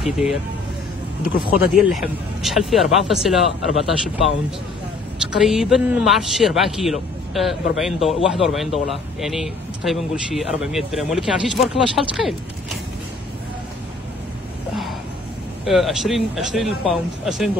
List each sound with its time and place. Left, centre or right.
0.0 s a man's voice: centre
1.8 s a man's voice: centre
15.6 s a man's voice: centre